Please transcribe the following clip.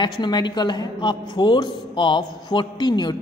Next numerical है, a force of 40 newton.